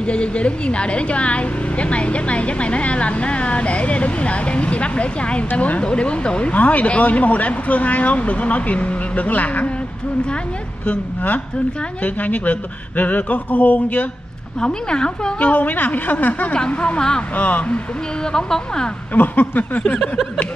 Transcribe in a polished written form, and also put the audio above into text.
Về đúng duyên nợ để nó cho ai? Chắc này nó lành nó để đúng duyên nợ cho em với chị bắt để cho ai? Người ta 4 tuổi để 4 tuổi. Thôi được rồi, nhưng mà hồi đó em có thương ai không? Đừng có nói chuyện, đừng có lãng. Thương khá nhất. Thương hả? Thương khá nhất. Thương khá nhất được. Rồi có hôn chưa? Không biết nào hết trơn. Chứ hôn mấy nào chứ? Có chồng không à? Cũng như bóng bóng à.